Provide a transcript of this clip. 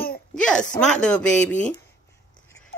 You're a smart little baby.